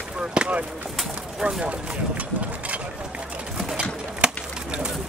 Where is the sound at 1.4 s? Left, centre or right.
Right.